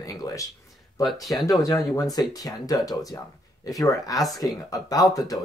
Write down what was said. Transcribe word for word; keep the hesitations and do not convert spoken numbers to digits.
English. But 甜豆浆, you wouldn't say 甜的豆浆. If you were asking about the.